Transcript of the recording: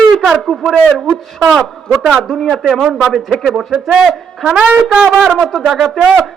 আর কুফরের উৎসব গোটা দুনিয়াতে এমন ভাবে ঝেঁকে বসেছে, খানায় কাবার মতো জায়গাতেও।